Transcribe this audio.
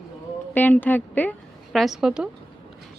Pant থাকবে। Price কত?